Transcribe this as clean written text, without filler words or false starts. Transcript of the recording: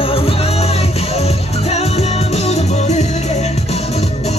Alright, 단 아무도 모르게.